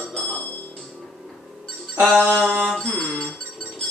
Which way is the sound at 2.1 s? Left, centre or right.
Left.